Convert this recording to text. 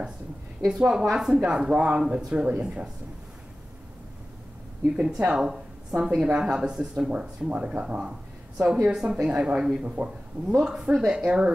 It's what Watson got wrong that's really interesting. You can tell something about how the system works from what it got wrong. So here's something I've argued before. Look for the errors.